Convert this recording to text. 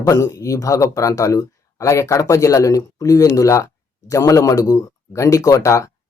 ఈ భాగ ప్రాంతాలు, అలాగే కడప జిల్లాలోని పులివెందుల, జమ్మలమడుగు, గండికోట,